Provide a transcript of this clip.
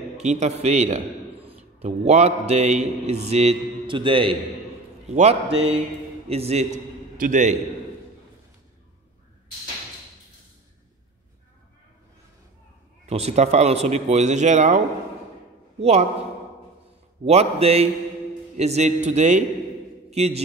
Quinta-feira. Então, what day is it today? What day is it today? Então, se está falando sobre coisas em geral, what? What day is it today? Que